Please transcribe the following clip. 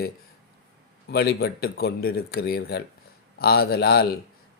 வழிபட்டு கொண்டிருக்கிறீர்கள். ஆதலால்